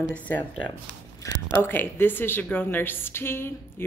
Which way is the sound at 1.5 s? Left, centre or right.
Left.